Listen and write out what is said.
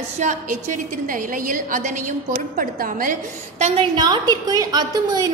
Russia எச்சரித்திருந்த நிலையில் அதனையும் பொருட்படுத்தாமல் தங்கள் நாட்டிற்குள் அத்துமீறி.